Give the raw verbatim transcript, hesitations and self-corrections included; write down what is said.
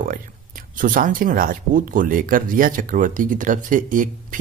सुशांत सिंह राजपूत को लेकर रिया चक्रवर्ती की तरफ से एक।